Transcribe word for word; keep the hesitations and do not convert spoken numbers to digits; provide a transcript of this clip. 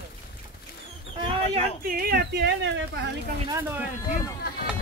Ay, tía tiene, ve, para salir caminando el chino.